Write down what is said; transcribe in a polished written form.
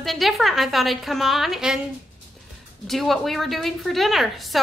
Something different. I thought I'd come on and do what we were doing for dinner. So.